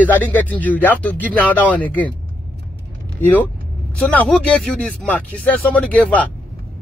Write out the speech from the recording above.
I didn't get injury. They have to give me another one again. You know? So now, who gave you this mark? She said somebody gave her.